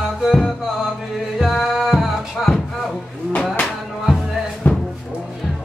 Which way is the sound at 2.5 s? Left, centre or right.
Centre.